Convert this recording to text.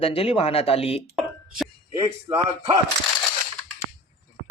श्रद्धांजली वाहण्यात आली. 1 लाख.